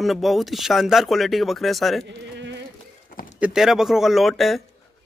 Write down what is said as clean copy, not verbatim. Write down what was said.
बहुत ही शानदार क्वालिटी के बकरे हैं सारे। ये 13 बकरों का लॉट है।